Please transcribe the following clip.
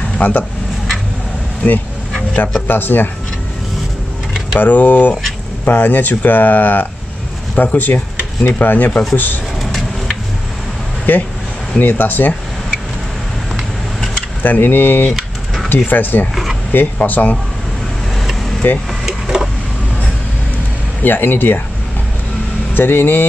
Mantap. Nih, dapet tasnya. Baru bahannya juga bagus ya. Ini bahannya bagus. Oke, ini tasnya. Dan ini device-nya. Oke, kosong. Oke. Ya, ini dia. Jadi ini.